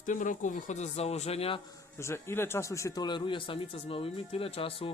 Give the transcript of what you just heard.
W tym roku wychodzę z założenia, że ile czasu się toleruje samica z małymi, tyle czasu.